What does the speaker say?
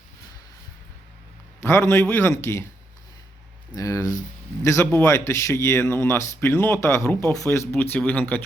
Гарної вигонки. Не забувайте, що є у нас спільнота, група в Фейсбуці "Вигонка.